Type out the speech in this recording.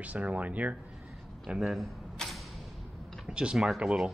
Center line here, and then just mark a little.